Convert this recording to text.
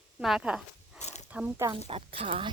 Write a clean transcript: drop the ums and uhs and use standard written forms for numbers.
มาค่ะ ทำการตัดขา